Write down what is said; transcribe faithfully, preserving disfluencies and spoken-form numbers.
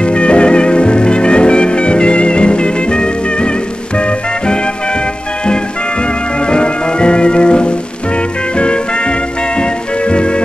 (no speech)